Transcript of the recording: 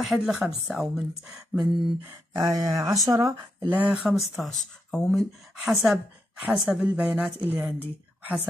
1 ل5، أو من 10 ل15، أو من حسب البيانات اللي عندي وحسب.